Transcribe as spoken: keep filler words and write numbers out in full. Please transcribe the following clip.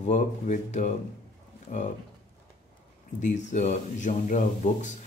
Work with uh, uh, these uh, genre of books.